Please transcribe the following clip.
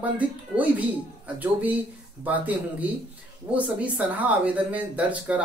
संबंधित कोई भी जो भी बातें होंगी वो सभी सनहा आवेदन में दर्ज कर।